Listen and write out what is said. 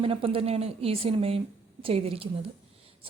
തന്നെയാണ് ഈ സിനിമയും ചെയ്തിരിക്കുന്നത്.